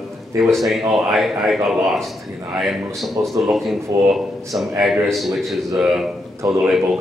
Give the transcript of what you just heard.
They were saying, oh, I got lost. You know, I am supposed to looking for some address which is totally bogus.